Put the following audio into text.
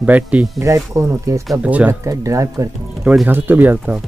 Battery drive कौन होती है, इसका बोर्ड रखा है, ड्राइव करते हैं। एक बार दिखा सकते हो भैया आप?